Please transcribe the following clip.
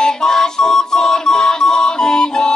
Másodszor már.